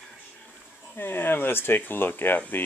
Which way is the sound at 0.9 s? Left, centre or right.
Left.